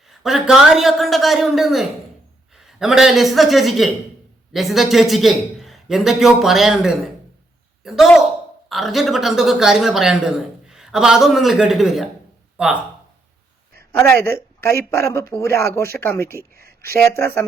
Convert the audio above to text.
പക്ഷെ കാര്യമാക്കേണ്ട കാര്യമുണ്ടെന്ന്. നമ്മുടെ ലസിത ചേച്ചിക്ക് എന്തൊക്കെയോ പറയാനുണ്ടെന്ന്, എന്തോ അർജന്റ് പെട്ട എന്തൊക്കെ കാര്യങ്ങൾ പറയാനുണ്ടെന്ന്. അപ്പോൾ അതൊന്നും നിങ്ങൾ കേട്ടിട്ട് വരിക. ആ. അതായത് കൈപ്പറമ്പ് പൂരാഘോഷ കമ്മിറ്റി ക്ഷേത്ര.